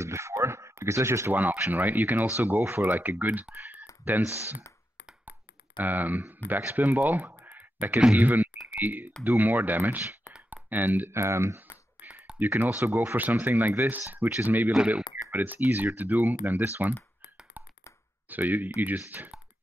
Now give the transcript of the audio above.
Before, because that's just one option, right? You can also go for like a good dense backspin ball that can even do more damage. And you can also go for something like this, which is maybe a little bit weird, but it's easier to do than this one. So you just